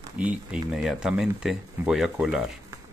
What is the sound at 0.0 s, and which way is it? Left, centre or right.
Speech, centre.